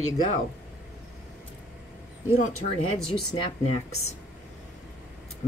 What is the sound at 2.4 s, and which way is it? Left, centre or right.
Speech, left.